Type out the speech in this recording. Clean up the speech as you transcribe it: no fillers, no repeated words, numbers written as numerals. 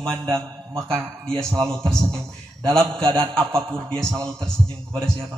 Memandang, maka dia selalu tersenyum. Dalam keadaan apapun dia selalu tersenyum kepada siapa?